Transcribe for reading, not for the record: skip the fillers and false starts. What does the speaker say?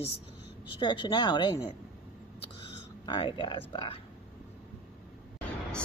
Stretching out, ain't it? All right, guys, bye.